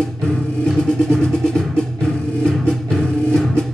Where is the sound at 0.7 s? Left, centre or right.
Centre.